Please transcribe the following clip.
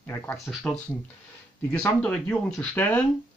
Ja, Quatsch, zu stürzen, die gesamte Regierung zu stellen.